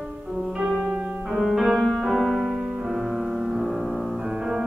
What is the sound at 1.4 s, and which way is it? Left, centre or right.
Music, centre.